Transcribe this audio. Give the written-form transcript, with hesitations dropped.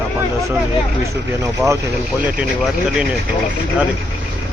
1521 રૂપિયાનો ભાવ છે. તેની ક્વોલિટીની વાત કરીને તો સારી.